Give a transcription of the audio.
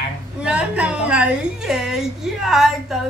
Nó năn nỉ gì chứ ai tự.